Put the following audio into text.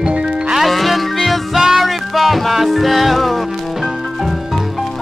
I shouldn't feel sorry for myself.